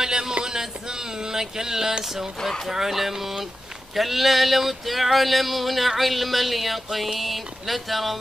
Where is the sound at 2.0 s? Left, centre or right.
Centre.